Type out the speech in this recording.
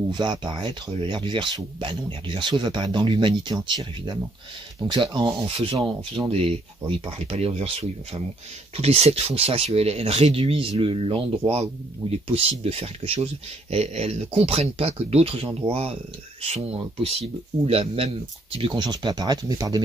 Va apparaître l'ère du Verseau. Ben non, l'ère du Verseau va apparaître dans l'humanité entière, évidemment. Donc ça, en faisant des... Bon, il parlait pas l'ère du Verseau, enfin bon, toutes les sectes font ça, si elles réduisent l'endroit où il est possible de faire quelque chose, et elles ne comprennent pas que d'autres endroits sont possibles, où la même type de conscience peut apparaître, mais par des